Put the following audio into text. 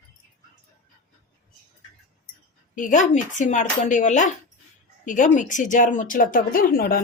ಈಗ ಮಿಕ್ಸಿ ಮಾಡ್ಕೊಂಡಿವಲ್ಲ, ಈಗ mixie jar ಮುಚ್ಚಳ ತೆಗೆದು ನೋಡೋಣ.